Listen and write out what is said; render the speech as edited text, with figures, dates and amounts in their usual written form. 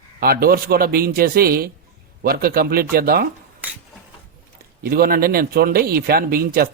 ఆ డోర్స్ కూడా బిగించేసి work complete చేద్దాం. ఇదిగోనండి, నేను చూడండి ఈ ఫ్యాన్ బిగించేస్తాను.